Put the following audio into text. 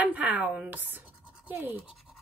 £10. Yay.